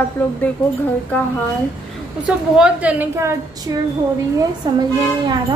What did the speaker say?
आप लोग देखो घर का हाल, उसे बहुत जने क्या चिढ़ हो रही है, समझ में नहीं आ रहा।